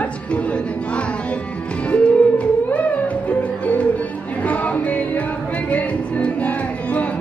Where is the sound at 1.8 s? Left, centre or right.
Centre.